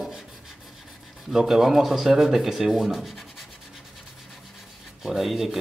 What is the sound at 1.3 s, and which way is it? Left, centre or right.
Speech, centre.